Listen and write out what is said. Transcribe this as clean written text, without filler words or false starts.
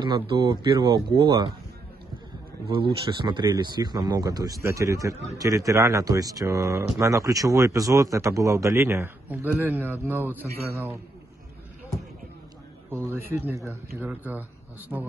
До первого гола вы лучше смотрелись их намного, то есть, да, территориально, то есть, наверное, ключевой эпизод — это было удаление. Удаление одного центрального полузащитника, игрока основы.